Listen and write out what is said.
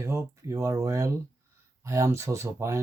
Hope you are well. I am so fine.